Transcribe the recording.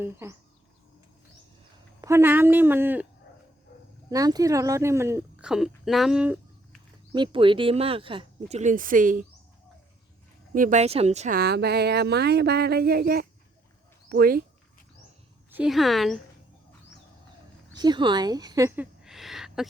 ค่ะ เพราะน้ำนี่มัน น้ำที่เราลดนี่มัน น้ำ มีปุ๋ยดีมากค่ะ มีจุลินทรีย์ มีใบฉ่ำฉาใบไม้ใบอะไรเยอะแยะ ปุ๋ย ขี้ห่าน ขี้หอย โอเค